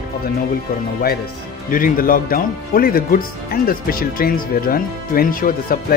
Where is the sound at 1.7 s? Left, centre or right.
Left.